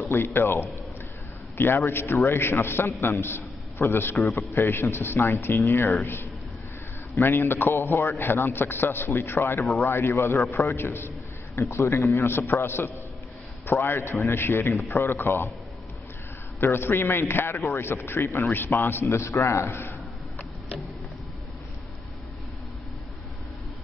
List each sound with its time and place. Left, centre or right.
0.1 s a man's voice: left
7.2 s a man's voice: left
11.7 s a man's voice: left
16.5 s a man's voice: left
19.0 s a man's voice: left